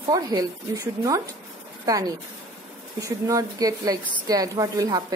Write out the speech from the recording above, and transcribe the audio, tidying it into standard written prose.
For help. You should not panic. You should not get like scared what will happen.